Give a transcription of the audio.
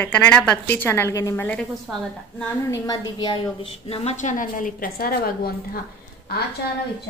ಕನ್ನಡ ಭಕ್ತಿ ಚಾನಲ್ಗೆ ನಿಮ್ಮೆಲ್ಲರಿಗೂ ಸ್ವಾಗತ. ನಾನು ನಿಮ್ಮ ದಿವ್ಯಾ ಯೋಗೇಶ್. ನಮ್ಮ ಚಾನಲ್ನಲ್ಲಿ ಪ್ರಸಾರವಾಗುವಂತಹ ಆಚಾರ ವಿಚಾರ.